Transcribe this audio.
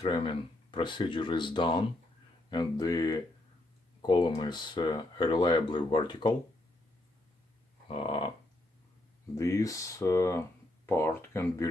Tramming procedure is done and the column is reliably vertical. This part can be